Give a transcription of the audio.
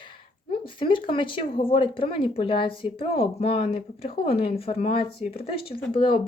Ну, семірка мечів говорить про маніпуляції, про обмани, про приховану інформацію, про те, що ви були.